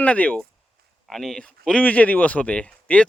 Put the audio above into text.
देव आणि पूर्वीचे दिवस होते तेच.